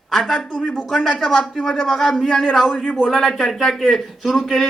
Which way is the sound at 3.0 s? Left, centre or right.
Centre.